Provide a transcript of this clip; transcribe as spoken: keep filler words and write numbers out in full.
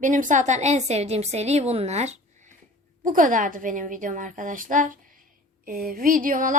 Benim zaten en sevdiğim seri bunlar. Bu kadardı benim videom arkadaşlar. Ee, videoma